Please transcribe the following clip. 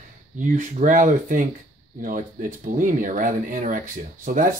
You should rather think, you know, it's bulimia rather than anorexia. So that's